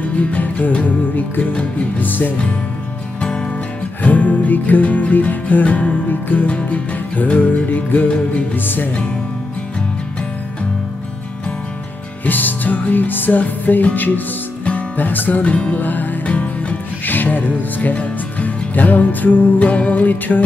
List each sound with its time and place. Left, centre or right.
0.0 s music: left
3.2 s music: centre
4.0 s music: left
12.3 s music: left
16.3 s music: left
17.0 s music: left